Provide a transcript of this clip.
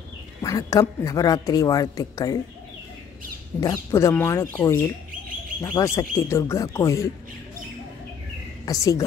வணக்கம், நவராத்திரி வாழ்த்துக்கள். இந்த அற்புதமான கோயில் நவசக்தி துர்கா கோயில், அசிகா.